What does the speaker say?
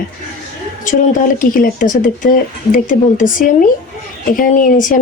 চলুন তাহলে কী কী লাগতেছে দেখতে দেখতে বলতেছি। আমি এখানে নিয়ে নিয়েছি।